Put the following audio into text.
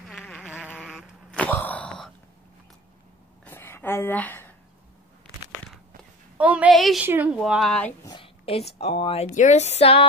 And Omation Y is on your side.